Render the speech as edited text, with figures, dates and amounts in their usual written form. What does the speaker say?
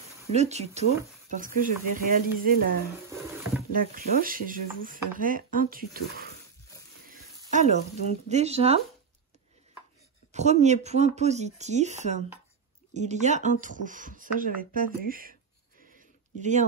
Le tuto, parce que je vais réaliser la cloche et je vous ferai un tuto. Alors, donc déjà, premier point positif, il y a un trou. Ça, j'avais pas vu. Il y a